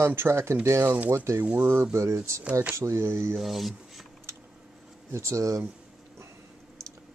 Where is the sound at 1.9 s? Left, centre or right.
Right.